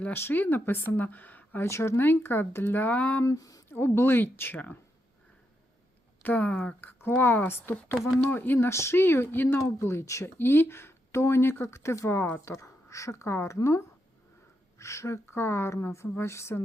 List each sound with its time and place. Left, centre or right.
0.0 s speech: left
1.6 s speech: left
2.0 s speech: left
3.2 s speech: left
3.7 s speech: left
6.2 s speech: left
8.5 s speech: left
14.8 s a woman's voice: left